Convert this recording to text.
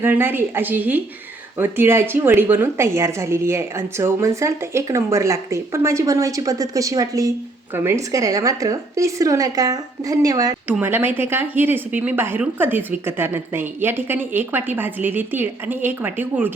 विरघळणारी अशी ही तिळाची वडी बनवून तयार झालेली आहे आणि चव म्हणसाल तर एक नंबर लागते. पण माझी बनवायची पद्धत कशी वाटली कमेंट्स करायला मात्र विसरू नका. धन्यवाद. तुम्हाला माहिती आहे का, ही रेसिपी मी बाहेरून कधीच विकत आणत नाही. या ठिकाणी एक वाटी भाजलेली तीळ आणि एक वाटी गूळ.